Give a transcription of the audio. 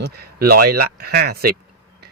ร้อยละ 50